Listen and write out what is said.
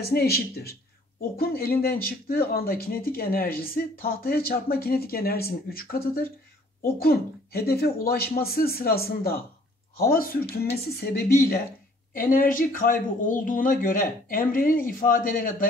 Eşittir. Okun elinden çıktığı anda kinetik enerjisi tahtaya çarpma kinetik enerjisinin 3 katıdır. Okun hedefe ulaşması sırasında hava sürtünmesi sebebiyle enerji kaybı olduğuna göre Emre'nin ifadelere